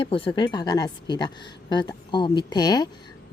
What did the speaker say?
보석을 박아놨습니다. 밑에.